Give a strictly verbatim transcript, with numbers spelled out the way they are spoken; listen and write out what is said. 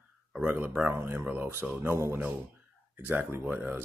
a regular brown envelope, so no one will know exactly what uh, is.